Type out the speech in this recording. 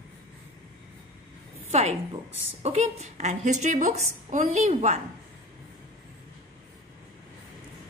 5 books. Okay, and history books only 1.